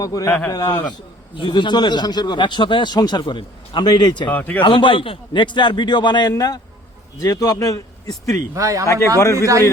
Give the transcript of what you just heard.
করে আপনারা দুজন চলে যান, একসাথে সংসার করেন, আমরা এটাই চাই। হ্যাঁ, ঠিক আছে। আলম ভাই, নেক্সট আর ভিডিও বানায়েন না, যেহেতু আপনার স্ত্রী ভাই, আমার তাকে ঘরের ভিতরে।